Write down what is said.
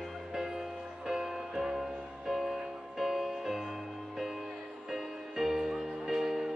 (no speech)